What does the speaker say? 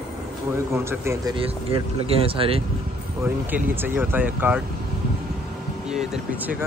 वो भी घूम सकते हैं। इधर ये गेट लगे हैं सारे, और इनके लिए चाहिए होता है कार्ड। ये इधर पीछे का।